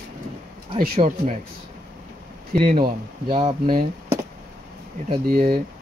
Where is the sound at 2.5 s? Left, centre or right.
Right.